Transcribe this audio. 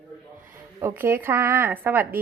โอเคค่ะ สวัสดี